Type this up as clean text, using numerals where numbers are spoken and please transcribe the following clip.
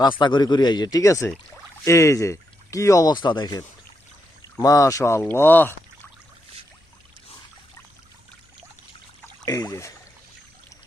রাস্তা করে করে আইছে, ঠিক আছে। এই যে কি অবস্থা দেখেন, মাশাআল্লাহ। এই যে।